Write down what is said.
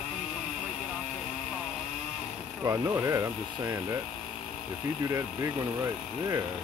Well, I know that. I'm just saying that if you do that big one right there,